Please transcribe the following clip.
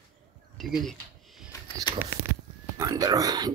ठीक है जी, इसको अंदर।